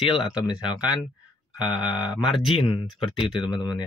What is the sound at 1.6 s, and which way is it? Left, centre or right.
Speech, centre.